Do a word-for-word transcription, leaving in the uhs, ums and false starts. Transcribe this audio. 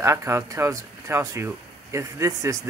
A C A L tells, tells you if this is